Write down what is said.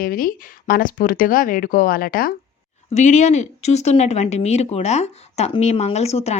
మనస్ఫూర్తిగా వేడుకోవాలట. వీడియోని చూస్తున్నటువంటి మీరు కూడా మీ మంగళసూత్రాన్ని.